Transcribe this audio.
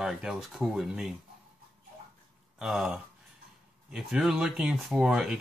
That was cool with me. If you're looking for a